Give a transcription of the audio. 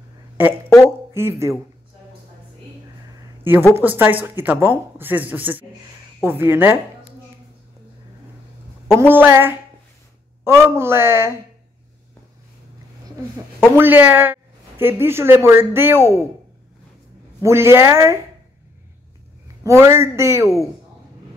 É horrível. E eu vou postar isso aqui, tá bom? Vocês ouvir, né? Ô mulher! Ô mulher! Ô mulher! Que bicho lhe mordeu? Mulher mordeu.